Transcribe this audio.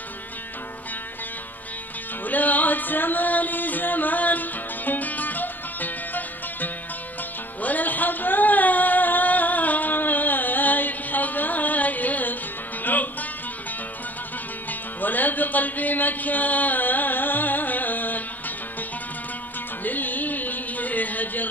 ولا عاد زماني زمان، ولا الحبايب حبايب، ولا بقلبي مكان للي هجر.